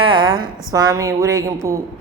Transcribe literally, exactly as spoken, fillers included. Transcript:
స్వామి ఊరేగింపు.